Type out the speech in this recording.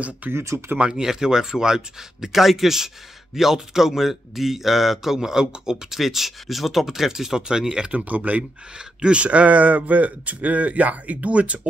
Of op YouTube, dat maakt niet echt heel erg veel uit. De kijkers die altijd komen, die komen ook op Twitch. Dus wat dat betreft is dat niet echt een probleem. Dus ja, ik doe het.